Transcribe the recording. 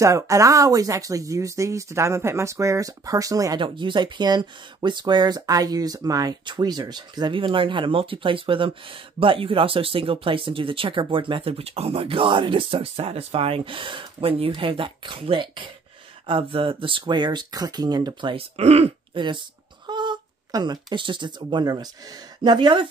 So, and I always actually use these to diamond paint my squares. Personally, I don't use a pen with squares. I use my tweezers because I've even learned how to multi-place with them. But you could also single place and do the checkerboard method, which, oh my God, it is so satisfying when you have that click of the squares clicking into place. It is, I don't know. It's wondrous. Now, the other